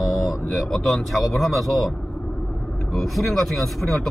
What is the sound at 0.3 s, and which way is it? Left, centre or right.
Speech, centre.